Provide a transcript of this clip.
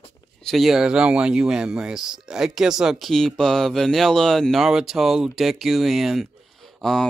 So yeah, I don't want you anyways. I guess I'll keep Vanilla, Naruto, Deku, and